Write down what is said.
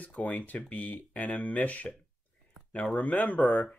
Going to be an emission. Now remember,